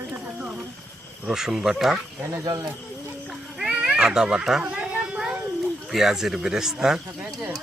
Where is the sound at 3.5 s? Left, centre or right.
Centre.